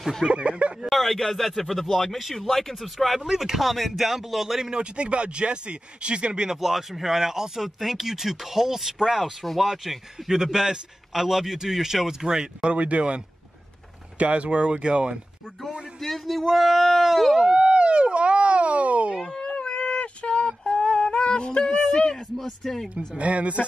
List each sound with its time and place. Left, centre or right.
0.3 s speech: right
0.8 s a man's voice: centre
4.6 s speech: right
6.5 s speech: centre
9.7 s speech: centre
12.6 s speech: right
16.0 s a man's voice: centre
17.4 s a sound: right
19.4 s a sound: left
21.6 s speech: centre
22.9 s speech: right